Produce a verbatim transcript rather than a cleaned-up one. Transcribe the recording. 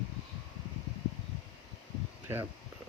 ครับ